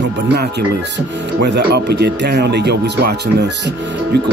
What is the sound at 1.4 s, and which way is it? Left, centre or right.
Speech, right.